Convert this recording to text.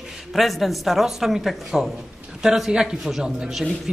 Prezydent starostą i tak w koło. A teraz jaki porządek, że